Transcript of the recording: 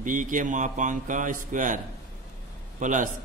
B के मापांक का स्क्वायर प्लस।